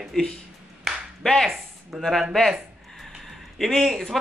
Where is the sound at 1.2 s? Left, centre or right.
Centre.